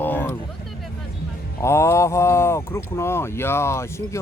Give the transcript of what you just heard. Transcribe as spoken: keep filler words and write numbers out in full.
아이고. 아하, 그렇구나. 이야, 신기하다.